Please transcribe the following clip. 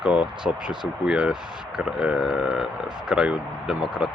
Co przysługuje w kraju demokratycznym.